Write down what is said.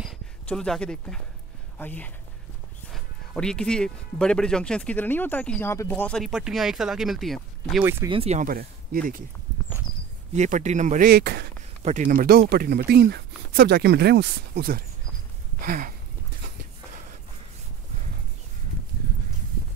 चलो जाके देखते हैं, आइए। और ये किसी बड़े बड़े जंक्शंस की तरह नहीं होता कि यहाँ पे बहुत सारी पटरियाँ एक साथ आके मिलती हैं, ये वो एक्सपीरियंस यहाँ पर है। ये देखिए, ये पटरी नंबर 1, पटरी नंबर 2, पटरी नंबर 3, सब जाके मिल रहे हैं उधर। हाँ।